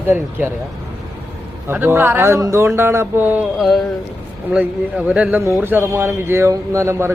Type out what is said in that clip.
എനിക്കറിയാം. അപ്പോൾ അതെന്തുകൊണ്ടാണ് അപ്പോൾ നമ്മൾ അവരെല്ലാം 100% വിജയം എന്നെല്ലാം.